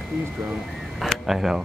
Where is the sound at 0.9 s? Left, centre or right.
Centre.